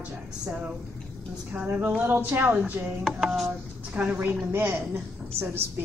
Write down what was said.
So it was kind of a little challenging to kind of rein them in, so to speak.